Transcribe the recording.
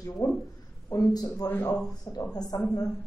Region und wollen auch, das hat auch Herr Sandner